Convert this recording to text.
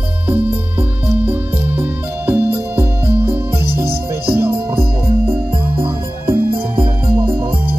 This is special perform by 92 Project.